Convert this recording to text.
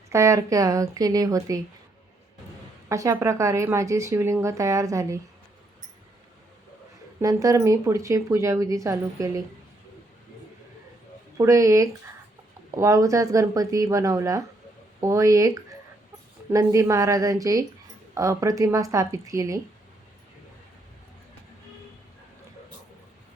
तयार केले होते. अशा प्रकारे माझे शिवलिंग तयार झाले. नंतर मी पुढचे पूजाविधी चालू केले. पुढे एक वाळूचाच गणपती बनवला व एक नंदी महाराजांची प्रतिमा स्थापित केली.